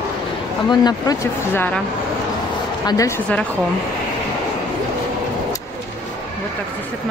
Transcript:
А вон напротив Зара. А дальше Зара Хом. Вот так здесь.